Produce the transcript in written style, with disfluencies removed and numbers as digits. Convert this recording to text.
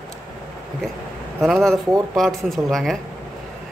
Okay, அதனால தான் அதை 4 பார்ட்ஸ்ன்னு சொல்கிறாங்க.